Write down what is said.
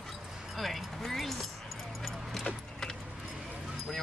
Okay, where's... What do you